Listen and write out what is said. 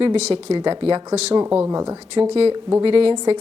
Bir şekilde bir yaklaşım olmalı. Çünkü bu bireyin seks